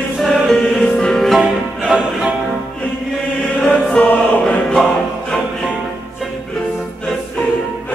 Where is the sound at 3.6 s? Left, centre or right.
Centre.